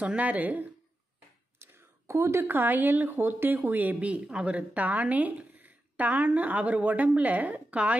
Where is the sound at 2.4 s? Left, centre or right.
Right.